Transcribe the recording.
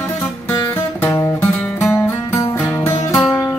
(no speech)